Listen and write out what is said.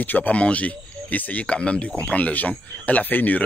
Tu vas pas manger. Essayez quand même de comprendre les gens. Elle a fait une erreur.